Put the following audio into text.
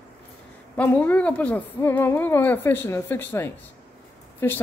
Mama, we gonna put some. Mama, we gonna have fish in the fish tanks. Fish.